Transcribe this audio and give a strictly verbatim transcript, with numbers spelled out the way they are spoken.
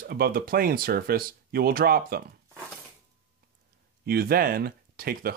Above the playing surface, you will drop them. You then take the